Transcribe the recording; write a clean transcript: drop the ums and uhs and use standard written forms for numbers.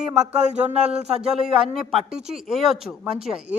మక్కలు, జొన్నలు, సజ్జలు ఇవన్నీ పట్టించి వేయొచ్చు మంచిగా.